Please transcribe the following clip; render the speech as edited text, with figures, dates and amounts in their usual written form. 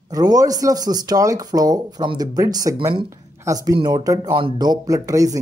Reversal of systolic flow from the bridge segment has been noted on Doppler tracing.